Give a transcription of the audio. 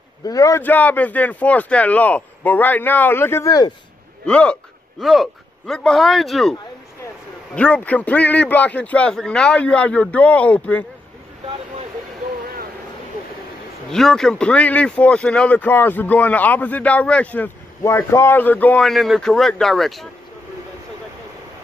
Your job is to enforce that law. But right now, look at this. Look, look, look behind you. I understand, sir. You're completely blocking traffic. Now you have your door open. These are dotted lines. They can go around. It's legal for them to do so. You're completely forcing other cars to go in the opposite directions while cars are going in the correct direction.